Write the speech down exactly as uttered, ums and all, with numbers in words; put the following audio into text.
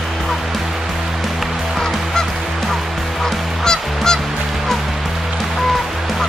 (no speech)